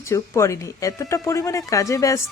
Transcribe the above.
চোখ পড়েনি, এতটা পরিমাণে কাজে ব্যস্ত।